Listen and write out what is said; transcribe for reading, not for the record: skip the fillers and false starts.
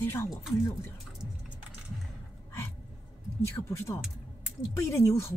得让我温柔点。哎，你可不知道，你背着牛头。